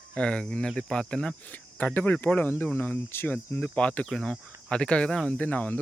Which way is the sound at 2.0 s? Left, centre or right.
Left.